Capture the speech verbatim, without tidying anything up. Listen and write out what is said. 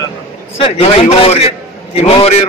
Sir, Hemant Raj Yuva warrior.